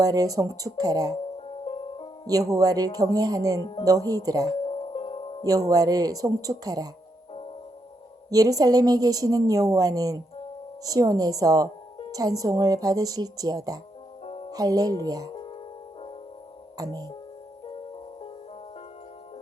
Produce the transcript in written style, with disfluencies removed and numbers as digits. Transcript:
여호와를 송축하라. 여호와를 경외하는 너희들아, 여호와를 송축하라. 예루살렘에 계시는 여호와는 시온에서 찬송을 받으실지어다. 할렐루야. 아멘.